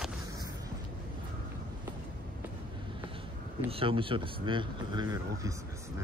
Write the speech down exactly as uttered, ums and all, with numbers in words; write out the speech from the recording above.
社務所ですね。いわゆるオフィスですね。